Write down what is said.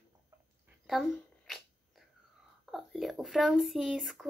Então, olha, o Francisco.